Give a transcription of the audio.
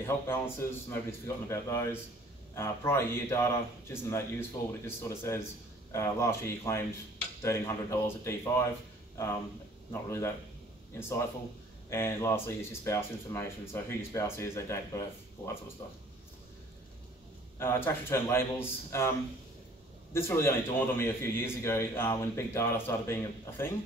Help balances, nobody's forgotten about those. Prior year data, which isn't that useful, but it just sort of says last year you claimed $1,300 at D5. Not really that insightful. And lastly is your spouse information, so who your spouse is, their date of birth, all that sort of stuff. Tax return labels. This really only dawned on me a few years ago when big data started being a thing.